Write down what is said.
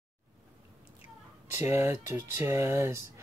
Chest to chest.